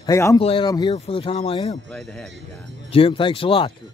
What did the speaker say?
Hey, I'm glad I'm here for the time I am. Glad to have you, guy. Jim, thanks a lot.